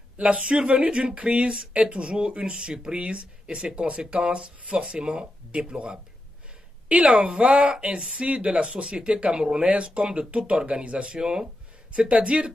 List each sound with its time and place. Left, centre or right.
0.4 s speech: right
6.9 s a woman's voice: right
9.6 s speech: right
11.1 s speech: centre